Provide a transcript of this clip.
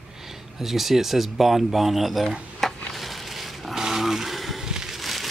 As you can see, it says Bonbon up there.